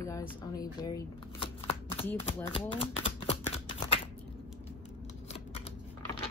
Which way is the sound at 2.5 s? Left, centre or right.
Centre.